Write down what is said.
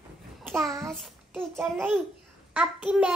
Class teacher नहीं, आपकी।